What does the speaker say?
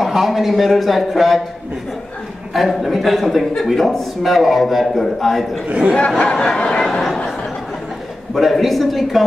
How many mirrors I've cracked. And let me tell you something, we don't smell all that good either. But I've recently come